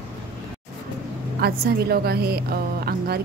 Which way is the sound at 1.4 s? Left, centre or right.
Right.